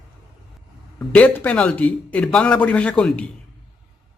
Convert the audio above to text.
Death penalty এর বাংলা পরিভাষা কোনটি?